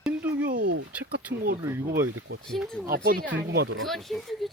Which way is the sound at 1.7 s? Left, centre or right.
Right.